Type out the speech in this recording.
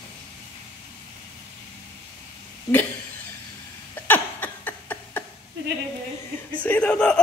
She don't know.